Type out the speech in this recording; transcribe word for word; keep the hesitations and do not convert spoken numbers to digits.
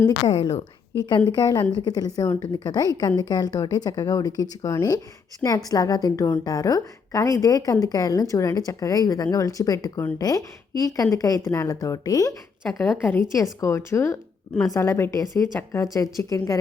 కందికాయలు, ఈ కందికాయలు అందరికీ తెలిసే ఉంటుంది కదా. ఈ కందికాయలతోటి చక్కగా ఉడికించుకొని స్నాక్స్ లాగా తింటూ ఉంటారు. కానీ ఇదే కందికాయలను చూడండి, చక్కగా ఈ విధంగా ఒలిచి పెట్టుకుంటే ఈ కందికాయ విత్తనాలతోటి చక్కగా కర్రీ చేసుకోవచ్చు. మసాలా పెట్టేసి చక్కగా చికెన్ కర్రీ.